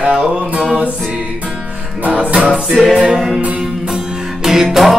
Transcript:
Уносит нас совсем. И то.